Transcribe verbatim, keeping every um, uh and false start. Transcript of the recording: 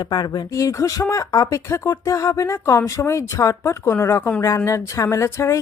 পারবেন। দীর্ঘ সময় অপেক্ষা করতে হবে না, কম সময়ে ঝটপট কোনো রকম রান্নার ঝামেলা ছাড়াই।